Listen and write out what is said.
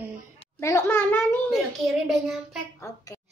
Belok mana nih? Belok kiri udah nyampe. Oke.